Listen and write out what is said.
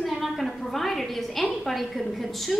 They're not going to provide it is anybody can consume.